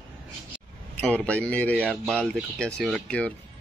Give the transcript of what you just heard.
और भाई मेरे यार बाल देखो कैसे हो रखे और।